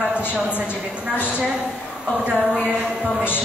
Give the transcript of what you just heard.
2019 obdaruje pomyślnością.